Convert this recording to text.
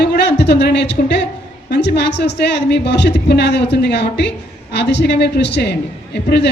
కూడా అంత తొందరగా నేర్చుకుంటే మంచి మార్క్స్ వస్తే అది మీ భవిష్యత్తుకు పునాది అవుతుంది. కాబట్టి ఆ దిశగా మీరు కృషి చేయండి. ఎప్పుడు.